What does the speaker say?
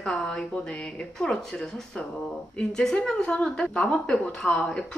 제가 이번에 애플워치를 샀어요. 이제 3명이서 하는데 나만 빼고 다.